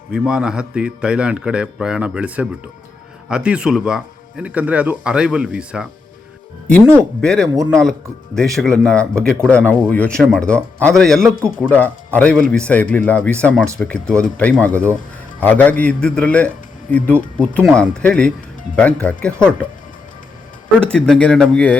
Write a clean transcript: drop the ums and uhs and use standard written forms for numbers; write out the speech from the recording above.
ವಿಮಾನ ಹತ್ತಿ ಥೈಲ್ಯಾಂಡ್ ಕಡೆ ಪ್ರಯಾಣ ಬೆಳೆಸೇ ಬಿಟ್ಟು. ಅತಿ ಸುಲಭ, ಏನಕ್ಕಂದರೆ ಅದು ಅರೈವಲ್ ವೀಸಾ. ಇನ್ನೂ ಬೇರೆ ಮೂರ್ನಾಲ್ಕು ದೇಶಗಳನ್ನು ಬಗ್ಗೆ ಕೂಡ ನಾವು ಯೋಚನೆ ಮಾಡಿದೋ. ಆದರೆ ಎಲ್ಲಕ್ಕೂ ಕೂಡ ಅರೈವಲ್ ವೀಸಾ ಇರಲಿಲ್ಲ. ವೀಸಾ ಮಾಡಿಸ್ಬೇಕಿತ್ತು, ಅದಕ್ಕೆ ಟೈಮ್ ಆಗೋದು. ಹಾಗಾಗಿ ಇದ್ದಿದ್ರಲ್ಲೇ ಇದು ಉತ್ತಮ ಅಂತ ಹೇಳಿ ಬ್ಯಾಂಕಾಕ್ಗೆ ಹೊರಟು. ಹೊರಡ್ತಿದ್ದಂಗೆ ನಮಗೆ.